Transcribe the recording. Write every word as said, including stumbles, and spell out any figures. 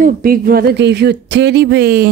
Your big brother gave you a teddy bear.